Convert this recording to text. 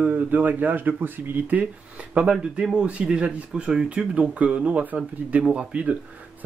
de réglages, de possibilités, pas mal de démos aussi déjà dispo sur YouTube, donc nous on va faire une petite démo rapide.